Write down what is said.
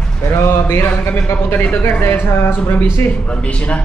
Pero bihira lang kami makapunta dito guys dahil sa sobrang busy. Sobrang busy na.